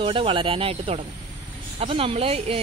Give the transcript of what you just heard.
വളരാനായിട്ട് തുടങ്ങും. അപ്പം നമ്മൾ